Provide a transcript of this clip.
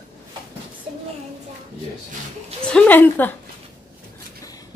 Samantha. Yes. Samantha.